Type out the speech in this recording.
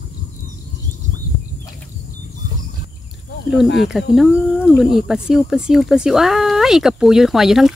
ลุ้นอีกค่ะพี่น้อง ลุ้นอีก ปลาซิว ปลาซิว ปลาซิว ว้าย กะปูอยู่ห้อยอยู่ทาง